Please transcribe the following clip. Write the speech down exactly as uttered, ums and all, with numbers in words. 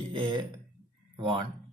A one.